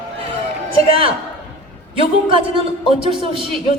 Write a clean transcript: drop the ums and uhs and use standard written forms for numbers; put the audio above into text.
제가 요번까지는 어쩔 수 없이.